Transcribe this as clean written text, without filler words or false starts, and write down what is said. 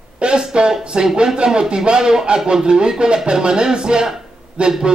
Esto se encuentra motivado a contribuir con la permanencia del